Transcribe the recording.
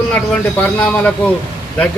ఉన్నటువంటి పరిణామాలకు దగ్గర.